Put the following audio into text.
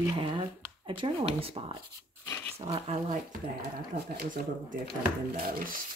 You have a journaling spot. So I liked that. I thought that was a little different than those.